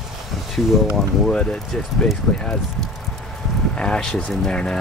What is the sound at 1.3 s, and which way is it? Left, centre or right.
Speech, centre.